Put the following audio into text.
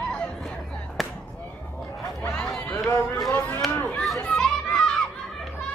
We love you.